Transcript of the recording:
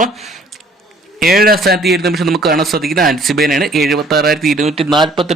ഏഴാം സ്ഥാനത്ത് ഈ ഒരു നിമിഷം നമുക്ക് കാണാൻ സാധിക്കുന്ന അൻസിബേനാണ്. 76,248.